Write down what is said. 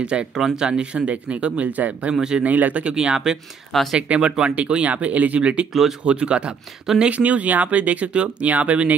जाए, Tron transaction देखने को मिल जाए। भाई मुझे नहीं लगता, क्योंकि यहाँ पे सितंबर 20 को यहाँ पे एलिजिबिलिटी क्लोज हो चुका था। तो नेक्स्ट न्यूज़ यहाँ पे देख सकते हो, यहाँ पे भी।